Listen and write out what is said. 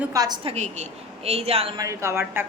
কাজ থাকে কি, এই যে আলমারির কাভারটা।